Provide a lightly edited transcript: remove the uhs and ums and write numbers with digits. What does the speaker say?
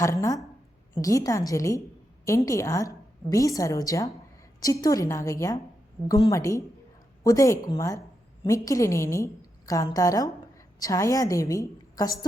Harnath, Gitanjali, NTR, B Saroja, Chitturi Nagaiah, Gummadi, Uday Kumar, Mikkilineni Kantharao, Chayadevi,